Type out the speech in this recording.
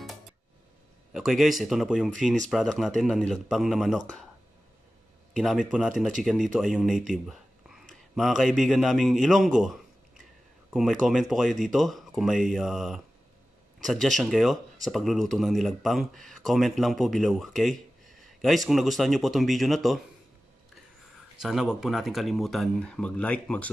Okay guys, ito na po yung finished product natin na nilagpang na manok. Ginamit po natin na chicken dito ay yung native. Mga kaibigan naming Ilonggo, kung may comment po kayo dito, kung may suggestion kayo sa pagluluto ng nilagpang, comment lang po below, okay? Guys, kung nagustuhan nyo po itong video na to, sana wag po natin kalimutan mag-like, mag